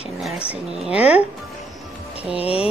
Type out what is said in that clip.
Macam mana rasanya ya? Okey.